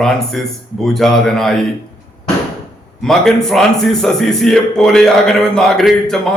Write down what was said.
Francis ഭൂജാതനായി. മകൻ Francis അസീസിയെ പോലെയാകണമെന്ന് ആഗ്രഹിച്ച.